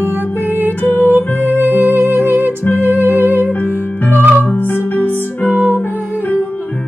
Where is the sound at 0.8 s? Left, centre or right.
Left.